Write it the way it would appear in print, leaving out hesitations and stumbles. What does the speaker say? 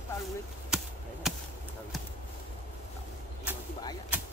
Ra luôn đi. Để từ từ. Rồi cái bãi á.